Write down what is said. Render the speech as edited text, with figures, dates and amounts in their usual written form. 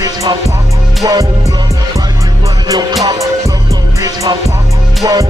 Bitch, my pockets rolled up. Why you running your cocksucker? Bitch, my pockets rolled.